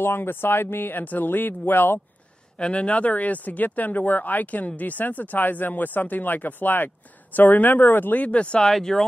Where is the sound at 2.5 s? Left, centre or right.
Left.